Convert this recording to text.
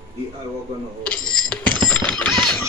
I wa gonna.